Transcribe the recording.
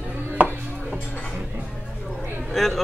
And